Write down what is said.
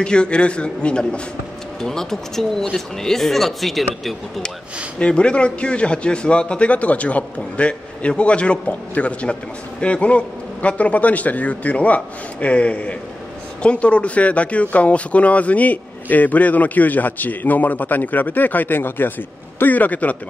99LS になります。どんな特徴ですかね。S がついてるっていうことは、ブレードの 98S は縦ガットが18本で横が16本という形になってます。このガットのパターンにした理由っていうのは、コントロール性、打球感を損なわずに、ブレードの98ノーマルパターンに比べて回転がかけやすいというラケットになってます。